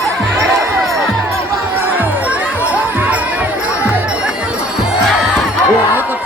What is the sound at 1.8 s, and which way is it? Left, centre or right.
Crowd, right.